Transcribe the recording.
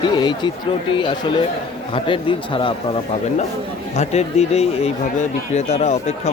এই চিত্রটি আসলে হাটের দিন ছাড়া আপনারা পাবেন না। হাটের দিনেই এইভাবে বিক্রেতারা অপেক্ষা।